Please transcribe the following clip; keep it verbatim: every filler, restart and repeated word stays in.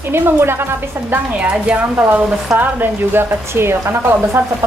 Ini menggunakan api sedang ya, jangan terlalu besar dan juga kecil, karena kalau besar cepat.